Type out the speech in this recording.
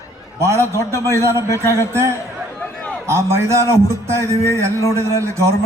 ಬಹಳ ದೊಡ್ಡ ಮೈದಾನ ಬೇಕಾಗತ್ತೆ. ಆ ಮೈದಾನ ಹುಡುಕ್ತಾ ಇದೀವಿ. ಎಲ್ಲಿ ನೋಡಿದ್ರೆ ಅಲ್ಲಿ ಗೌರ್ಮೆಂಟ್.